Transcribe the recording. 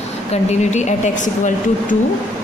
Continuity at x equal to 2.